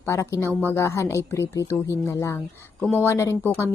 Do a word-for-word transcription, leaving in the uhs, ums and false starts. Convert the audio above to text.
Para kinaumagahan ay priprituhin na lang. Gumawa na rin po kami.